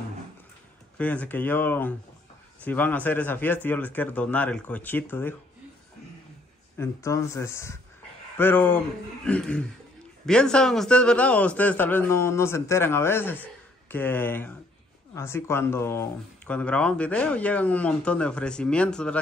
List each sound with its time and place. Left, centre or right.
0.9 s a man's voice: centre
6.8 s a man's voice: centre